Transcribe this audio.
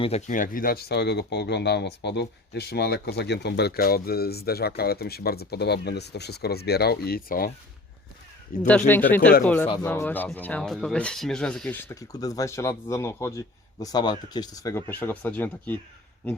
Takimi jak widać, całego go pooglądałem od spodu. Jeszcze ma lekko zagiętą belkę od zderzaka, ale to mi się bardzo podoba, bo będę sobie to wszystko rozbierał i co? I duży Też większy intercooler, intercooler wsadzał od no właśnie, razu. No. chciałam to powiedzieć. Przymierzyłem z jakiegoś taki kurde 20 lat za mną chodzi do Saaba, to kiedyś do swojego pierwszego wsadziłem taki.